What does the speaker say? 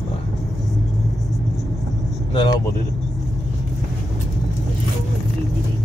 Nai la mo de.